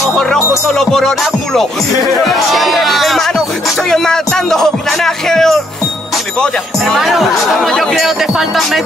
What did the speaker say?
Ojos rojos solo por oráculo. ¿Entiendes, hermano? Estoy matando granaje. Gilipollas. Hermano, como yo creo te faltan.